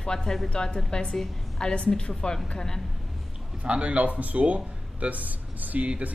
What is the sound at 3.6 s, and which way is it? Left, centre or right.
Speech, right.